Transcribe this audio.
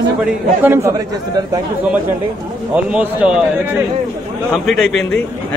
Coverage చేస్తుంటారు. Thank you so much అండి. Almost election complete అయిపోయింది.